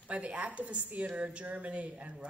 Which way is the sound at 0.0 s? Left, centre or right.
Right.